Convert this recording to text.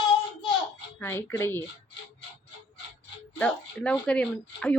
हा, इकडे ये, लवकर ये म्हण. अयो.